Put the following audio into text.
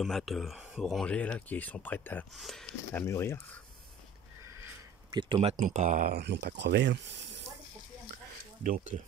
Tomates orangées là qui sont prêtes à mûrir. Les pieds de tomates n'ont pas crevé, hein. Donc.